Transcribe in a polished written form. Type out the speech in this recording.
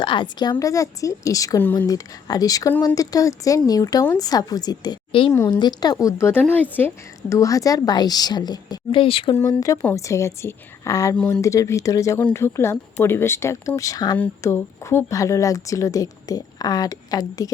তো আজকে আমরা যাচ্ছি ইস্কন মন্দির। আর ইস্কন মন্দিরটা হচ্ছে নিউ টাউন সাপুজিতে। এই মন্দিরটা উদ্বোধন হয়েছে 2022 সালে। আমরা ইস্কন মন্দিরে পৌঁছে গেছি। আর মন্দিরের ভিতরে যখন ঢুকলাম, পরিবেশটা একদম শান্ত, খুব ভালো লাগছিল দেখতে। আর একদিকে।